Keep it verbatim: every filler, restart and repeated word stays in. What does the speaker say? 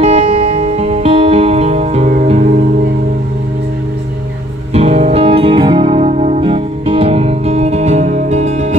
(no speech)